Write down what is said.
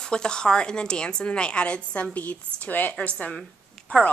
With a heart and the dance, and then I added some beads to it, or some pearls.